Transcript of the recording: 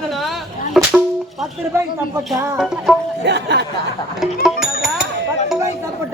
10 ரூபாய்க்கு தப்பட்டா? 10 ரூபாய்க்கு தப்பட்டா?